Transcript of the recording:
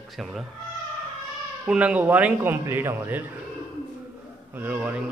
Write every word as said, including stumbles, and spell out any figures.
আমরা পূর্ণাঙ্গ wiring complete আমাদের আমাদের ওয়ারিং।